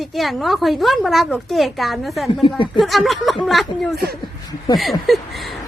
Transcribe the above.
แจ้งเนาะข่อยนอนบ่หลับดอกเจการว่าซั่นเพิ่นว่าคืออำลำอำลำอยู่ซั่น